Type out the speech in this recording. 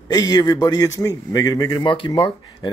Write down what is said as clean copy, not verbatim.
Hey everybody, it's me, Miggity Miggity Marky Mark, and